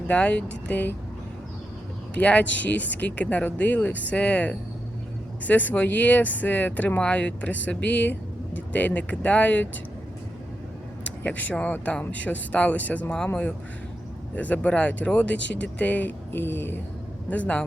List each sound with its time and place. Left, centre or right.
0.1 s speech: centre
2.1 s speech: centre
11.0 s speech: centre